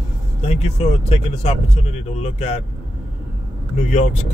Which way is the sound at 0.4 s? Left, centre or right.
Left.